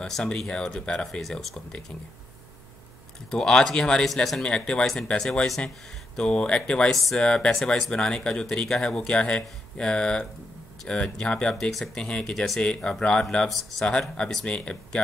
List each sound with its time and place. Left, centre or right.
0.0 s speech: centre
1.2 s speech: centre
3.3 s speech: centre
4.5 s speech: centre
6.9 s speech: centre
7.2 s speech: centre
12.0 s speech: centre